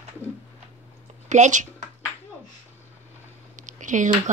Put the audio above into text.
Pleci? Nu. Crezut că.